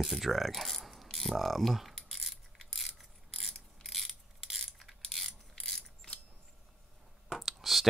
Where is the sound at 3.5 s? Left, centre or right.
Centre.